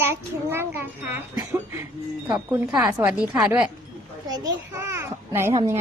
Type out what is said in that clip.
จะคิดนั่งกันคะ ขอบคุณค่ะ สวัสดีค่ะด้วย สวัสดีค่ะ ไหนทำยังไง